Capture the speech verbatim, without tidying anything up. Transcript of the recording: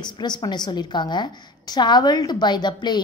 Express பண்ண சொல்லியிருக்காங்க. Travelled by the plane.